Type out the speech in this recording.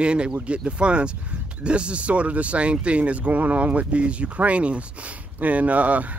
Then they would get the funds. This is sort of the same thing that's going on with these Ukrainians. And